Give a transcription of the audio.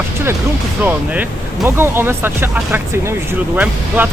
Właściciele gruntów rolnych mogą one stać się atrakcyjnym źródłem dodatkowych.